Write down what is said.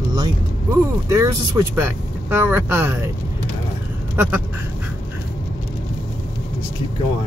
Light. Ooh, there's a switchback. All right. Yeah. Just keep going.